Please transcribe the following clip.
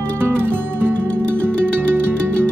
(no speech)